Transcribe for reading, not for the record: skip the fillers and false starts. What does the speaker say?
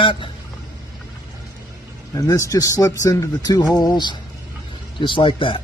And this just slips into the two holes just like that.